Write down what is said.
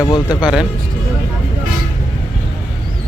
বলতে পারেন।